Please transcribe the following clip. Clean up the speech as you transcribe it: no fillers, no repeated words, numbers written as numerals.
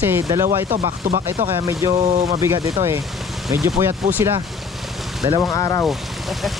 Kasi dalawa ito, back to back ito, kaya medyo mabigat ito eh. Medyo puyat po sila. Dalawang araw.